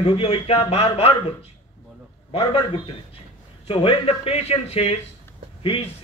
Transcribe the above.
রোগী ওইটা বারবার বলছে, বারবার গুরুত্ব দিচ্ছে। So when the patient says he is